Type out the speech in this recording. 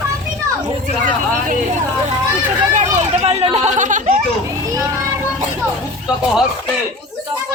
বলতে পারলো না। পুস্তক হস্তে।